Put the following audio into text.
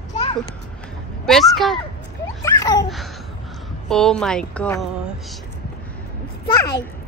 Where's Sky? Oh my gosh.